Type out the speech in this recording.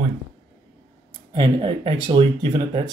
And actually given it that